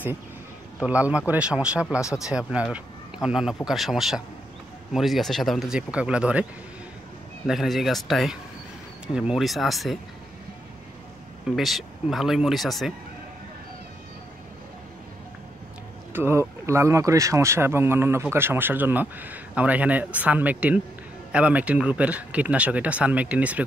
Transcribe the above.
তো লাল মাকড়ের সমস্যা প্লাস হচ্ছে আপনার অন্যান্য পোকার সমস্যা। মরিচ গাছে সাধারণত যে পোকাগুলো ধরে, দেখেন যে গাছটায় যে মরিচ আছে, বেশ ভালোই মরিচ আছে। তো লাল মাকড়ের সমস্যা এবং অন্যান্য পোকার সমস্যার জন্য আমরা এখানে সানমেকটিন, অ্যাবামেকটিন গ্রুপের কীটনাশক, এটা সানমেকটিন স্প্রে।